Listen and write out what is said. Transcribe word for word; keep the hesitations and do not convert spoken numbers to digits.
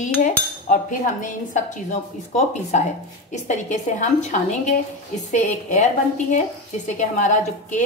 है और फिर हमने इन सब चीज़ों इसको पीसा है। इस तरीके से हम छानेंगे, इससे एक एयर बनती है जिससे कि हमारा जो केक।